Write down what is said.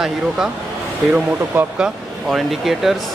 Hero का, hero MotoCorp का, और इंडिकेटर्स।